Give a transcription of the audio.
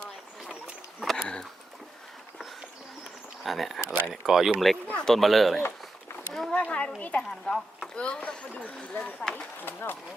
อันเนี้ยอะไรเนี่ยกอยุ่มเล็กต้นเบลเลอร์เลย ลุงถ้าทายตรงนี้แต่หันก็ เออต้องมาดูแล้วไป